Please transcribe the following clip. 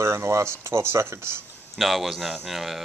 There in the last 12 seconds. No, I was not. You know,